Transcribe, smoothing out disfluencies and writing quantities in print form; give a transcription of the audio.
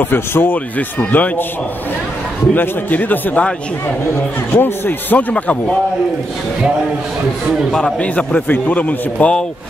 Professores, estudantes, nesta querida cidade, Conceição de Macabu. Parabéns à Prefeitura Municipal,